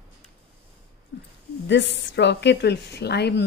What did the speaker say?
This rocket will fly.